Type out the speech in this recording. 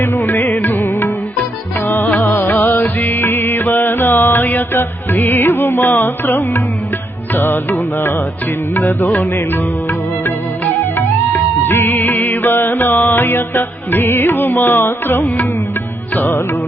నేను ఆ జీవనాయక నీవు మాత్రం చాలు నా చిన్నదోనెలో. జీవనాయక నీవు మాత్రం చాలు.